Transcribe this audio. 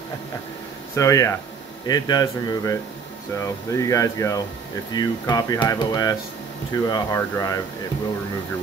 So yeah, it does remove it. So there you guys go. If you copy HiveOS to a hard drive, it will remove your